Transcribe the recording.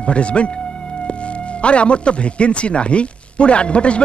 Advertisement? ଆରେ, ଆମର ତ ଭେକେନ୍ସି ନାହିଁ, ପୁଣି ଆଡଭର୍ଟାଇଜମେଣ୍ଟ।